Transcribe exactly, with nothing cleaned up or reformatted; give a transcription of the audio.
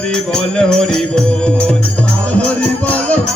Hari বল Hari বল। Hari বল।